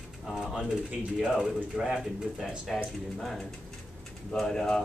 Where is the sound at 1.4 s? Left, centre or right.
Centre.